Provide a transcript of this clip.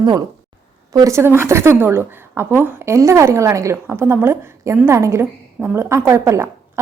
തിന്നുള്ളൂ, പൊരിച്ചത് മാത്രമേ തിന്നുള്ളൂ. അപ്പോൾ എല്ലാ കാര്യങ്ങളാണെങ്കിലും അപ്പോൾ നമ്മൾ എന്താണെങ്കിലും നമ്മൾ കുഴപ്പമില്ല.